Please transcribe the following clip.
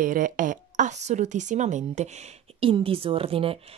È assolutissimamente in disordine.